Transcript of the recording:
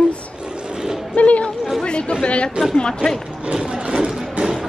Millions. They're really good, but they're stuck in my teeth.